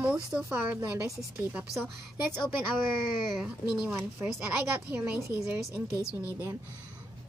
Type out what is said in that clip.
Most of our blind bags is K-pop. So let's open our mini one first. And I got here my scissors in case we need them.